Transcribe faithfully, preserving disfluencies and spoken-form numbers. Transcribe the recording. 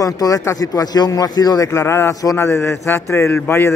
En toda esta situación no ha sido declarada zona de desastre el Valle de